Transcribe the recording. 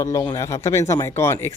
ลดลงแล้วครับ ถ้าเป็นสมัยก่อน X